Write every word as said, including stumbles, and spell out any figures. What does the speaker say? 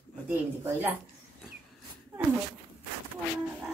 ମୋତେ ଏମିତି କହିଲା।